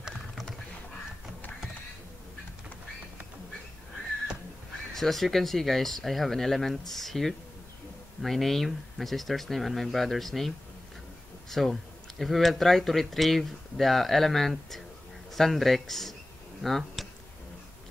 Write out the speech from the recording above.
So as you can see guys, I have an elements here, my name, my sister's name, and my brother's name. So if we will try to retrieve the element Sandrex, no?